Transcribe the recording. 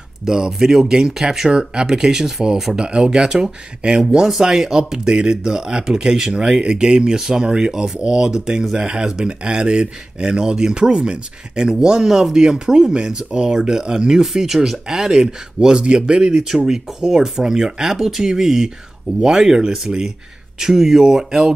The video game capture applications for the Elgato. And once I updated the application, right, it gave me a summary of all the things that has been added and all the improvements. And one of the improvements or the new features added was the ability to record from your Apple TV wirelessly to your